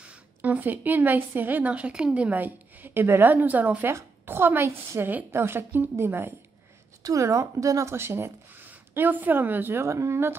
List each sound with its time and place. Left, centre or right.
0.1 s speech: right
7.0 s speech: right
7.9 s speech: right